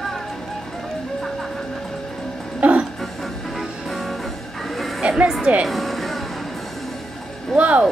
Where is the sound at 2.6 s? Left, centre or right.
Right.